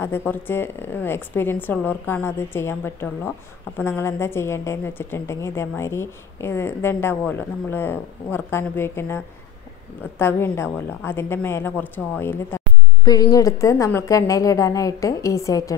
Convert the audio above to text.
അത് കുറച്ച് എക്സ്പീരിയൻസ് ഉള്ളവർക്കാണ് അത് ചെയ്യാൻ പറ്റുള്ളൂ. അപ്പോൾ നിങ്ങളെന്താ ചെയ്യേണ്ടതെന്ന് വെച്ചിട്ടുണ്ടെങ്കിൽ ഇതേമാതിരി ഇതുണ്ടാവുമല്ലോ, നമ്മൾ വറുക്കാൻ ഉപയോഗിക്കുന്ന തവി ഉണ്ടാവുമല്ലോ, അതിന്റെ മേലെ കുറച്ച് ഓയിൽ പിഴിഞ്ഞെടുത്ത് നമ്മൾക്ക് എണ്ണയിലിടാനായിട്ട് ഈസി ആയിട്ട്.